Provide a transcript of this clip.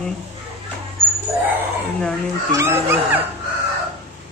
Nani tingai.